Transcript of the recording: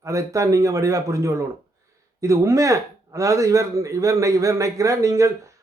அதைத்தான் நீங்கள் வடிவாக புரிஞ்சு கொள்ளணும். இது உண்மை. அதாவது இவர் நினைக்கிறார் நீங்கள்.